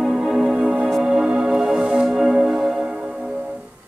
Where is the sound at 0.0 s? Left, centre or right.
Centre.